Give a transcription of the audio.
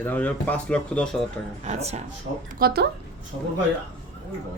এটা হলো 5,10,000 টাকা। আচ্ছা, কত? সবর ভাই।